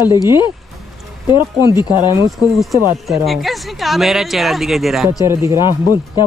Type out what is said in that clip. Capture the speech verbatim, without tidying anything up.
देखिए तेरा कौन दिखा रहा है, मैं उसको उससे बात कर रहा हूँ। मेरा चेहरा दिखाई दे रहा है। उसका चेहरा दिख रहा है। बोल क्या।